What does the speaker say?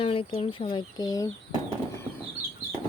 আলাইকুম সবাইকে।